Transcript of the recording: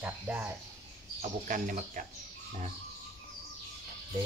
กัดได้ เอาพู่กันเนี่ยมากัดนะ